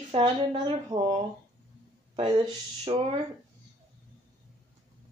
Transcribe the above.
Found another hole by the shore.